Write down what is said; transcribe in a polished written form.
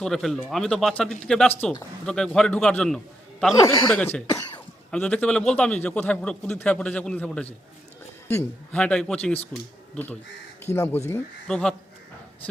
করে ফেললো। আমি তো বাচ্চাদের দিকে ব্যস্ত ওটাকে ঘরে ঢোকার জন্য, তার মধ্যেই ফুটে গেছে। আমি তো দেখতে পেলে বলতামই যে কোথায় ফুটে, কোন দিক থেকে ফুটেছে, কোন দিক থেকে ফুটেছে। হ্যাঁ, এটা কোচিং স্কুল দুটোই। কি নাম কোচিং? প্রভাত।